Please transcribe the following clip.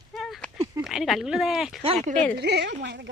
মায়ের গালগুলো দেখ, অ্যাপেল।